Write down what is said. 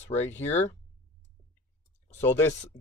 Right here. So this